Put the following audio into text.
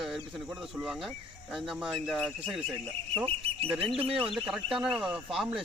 Herbicide கூட அதை சொல்லுவாங்க நம்ம இந்த கிருஷ்ணகிரி சைடில். ஸோ இந்த ரெண்டுமே வந்து கரெக்டான ஃபார்முலேஷன்.